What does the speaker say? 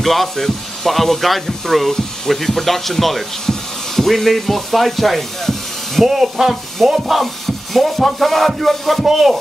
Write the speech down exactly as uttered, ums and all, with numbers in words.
Glasses, but I will guide him through with his production knowledge. We need more side chain. More pump, more pump, more pump. Come on, you have got more.